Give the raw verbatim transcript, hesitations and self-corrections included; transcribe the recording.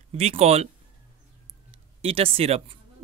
We call it a syrup.